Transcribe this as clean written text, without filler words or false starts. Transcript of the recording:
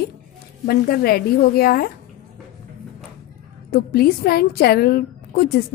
बनकर रेडी हो गया है। तो please friend, channel को जिस